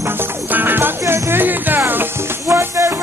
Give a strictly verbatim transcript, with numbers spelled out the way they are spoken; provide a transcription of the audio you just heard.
I can't hear you now. One day.